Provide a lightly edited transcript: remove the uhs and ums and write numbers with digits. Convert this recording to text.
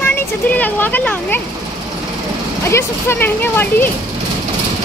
छतरी लगवा कर लाएंगे। और ये सबसे महंगे वाली।